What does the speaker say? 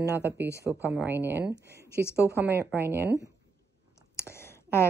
Another beautiful Pomeranian. She's full Pomeranian.